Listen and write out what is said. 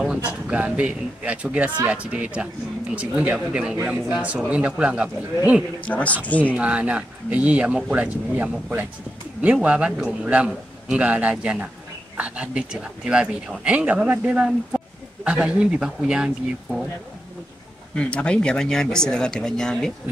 Nti tugambe akyogera si yakireeta nti gundi avudde mu bulamu bw'ensi, ogenda kulanga buli omu akuŋŋaana, eyiiyamu okukola kino, eyiiyamu okukola kiri, naye bw'abadde omulamu ng'alaajana abadde tebabeerawo, naye nga babadde bamiko. Abayimbi bakuyambyeko? Abayimbi abanyambye, siraga tebanyambye.